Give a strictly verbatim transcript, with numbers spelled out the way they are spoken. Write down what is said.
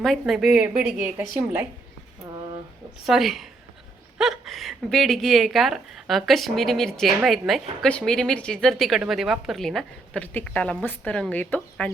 माहीत नाही बे बेडगी आहे का शिमला आहे, सॉरी, बेडगी आहे का अं, कश्मीरी मिरची आहे माहीत नाही. कश्मीरी मिरची जर तिखटमध्ये वापरली ना तर तिखटाला मस्त रंग येतो आणि.